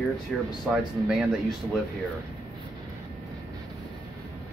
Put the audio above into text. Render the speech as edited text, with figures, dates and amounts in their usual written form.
Spirits here besides the man that used to live here.